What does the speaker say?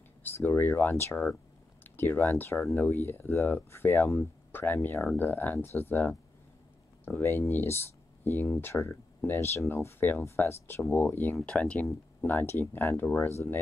Screenwriter director Noé. The film premiered at the Venice International Film Festival in 2019 and was